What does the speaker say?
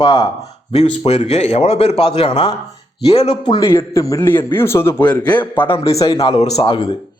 Views போயிருக்கு. எவ்வளோ பேர் பார்த்துருக்காங்கன்னா 7.8 மில்லியன் வியூஸ் வந்து போயிருக்கு. படம் ரிலீஸ் ஆகி 4 வருஷம் ஆகுது.